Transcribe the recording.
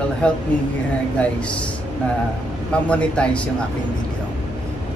Help me guys na ma-monetize yung aking video.